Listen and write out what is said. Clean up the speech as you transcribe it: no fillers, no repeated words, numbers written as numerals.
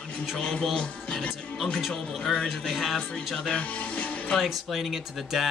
Uncontrollable, and it's an uncontrollable urge that they have for each other. Probably explaining it to the dad.